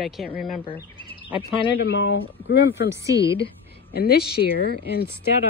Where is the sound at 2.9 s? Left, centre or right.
Centre.